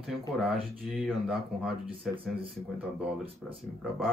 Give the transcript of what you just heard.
Tenho coragem de andar com um rádio de 750 dólares para cima e para baixo.